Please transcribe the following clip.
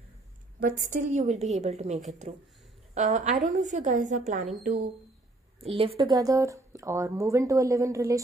But still you will be able to make it through. I don't know if you guys are planning to live together or move into a live-in relationship.